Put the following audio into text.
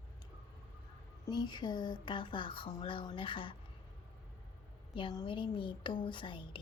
นี่คือกาฝากของเรานะคะ ยังไม่ได้มีตู้ใส่